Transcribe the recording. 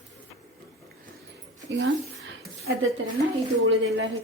ಈಗ ಅದೇ ಥರನ ಇದು ಉಳಿದೆಲ್ಲ.